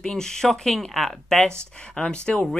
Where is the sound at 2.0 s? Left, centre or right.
Centre.